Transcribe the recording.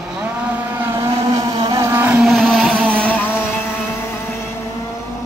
(no speech)